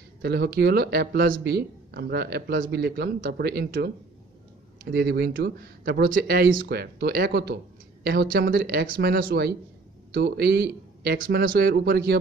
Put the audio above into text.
তাহলে কি হলো? এ প্লাস বি, আমরা এ প্লাস বি লিখলাম, তারপরে ইন্টু দিয়ে দিব, ইন্টু, তারপর হচ্ছে এ স্কোয়ার। তো এ কত? এ হচ্ছে আমাদের x minus Y. তো এই x minus Y এর উপরে কী হবে?